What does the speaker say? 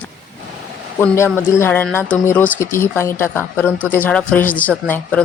कुंड्यामधील झाडांना तुम्ही रोज कितीही पाणी टाका, परंतु ते झाडं फ्रेश दिसत नाही. परंतु.